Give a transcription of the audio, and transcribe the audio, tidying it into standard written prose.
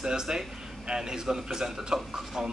Thursday, and he's going to present a talk on